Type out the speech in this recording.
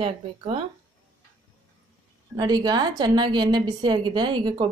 ಆಗಬೇಕು. ನೋಡಿ, ಈಗ ಚೆನ್ನಾಗಿ ಎಣ್ಣೆ ಬಿಸಿಯಾಗಿದೆ. ಈಗ.